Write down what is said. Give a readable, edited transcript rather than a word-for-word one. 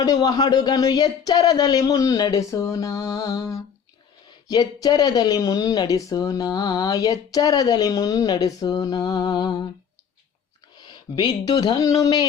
ಹಾಡುವ ಹಡುಗನು ಎಚ್ಚರದಲ್ಲಿ ಮುನ್ನಡೆಸೋಣ, ಎಚ್ಚರದಲ್ಲಿ ಮುನ್ನಡೆಸೋಣ, ಎಚ್ಚರದಲ್ಲಿ ಮುನ್ನಡೆಸೋಣ. ಬಿದ್ದುದನ್ನು.